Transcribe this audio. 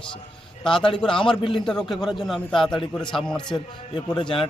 তাড়াতাড়ি করে আমার বিল্ডিংটা রক্ষা করার জন্য আমি তাড়াতাড়ি করে সাবমার্সেল এ করে জেনারেটর।